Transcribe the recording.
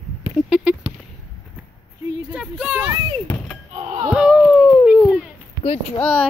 Junior goes for shot. Woo! Good try.